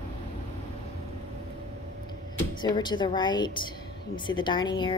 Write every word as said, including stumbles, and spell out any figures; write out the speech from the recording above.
So over to the right, you can see the dining area.